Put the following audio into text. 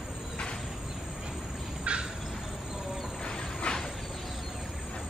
(no speech)